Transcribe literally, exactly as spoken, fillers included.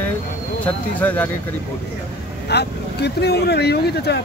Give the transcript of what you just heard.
छत्तीस हजार के करीब वोट। आप कितनी उम्र रही होगी चाचा?